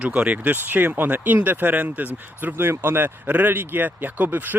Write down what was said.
Medjugorje, gdyż sieją one indyferentyzm, zrównują one religię, jakoby